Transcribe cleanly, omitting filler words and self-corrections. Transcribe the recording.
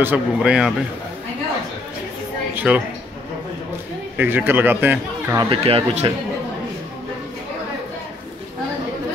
सब घूम रहे हैं यहाँ पे। चलो एक चक्कर लगाते हैं कहाँ पे क्या कुछ है।